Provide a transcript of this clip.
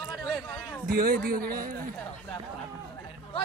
दियो है, दियो केटा।